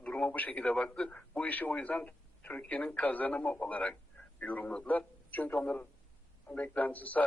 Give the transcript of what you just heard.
Duruma bu şekilde baktı. Bu işi o yüzden Türkiye'nin kazanımı olarak yorumladılar. Çünkü onların beklentisi.